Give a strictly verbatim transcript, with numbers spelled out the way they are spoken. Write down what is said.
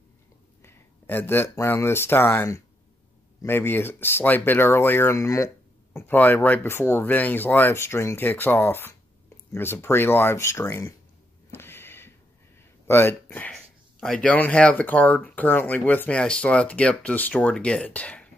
At that around this time. Maybe a slight bit earlier, in the probably right before Vinny's live stream kicks off. There's a pre-live stream. But I don't have the card currently with me. I still have to get up to the store to get it.